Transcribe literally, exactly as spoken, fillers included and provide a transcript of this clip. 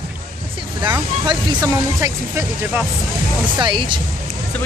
That's it for now. Hopefully someone will take some footage of us on stage.